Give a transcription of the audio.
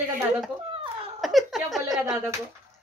दादा को क्या बोलेगा दादा को?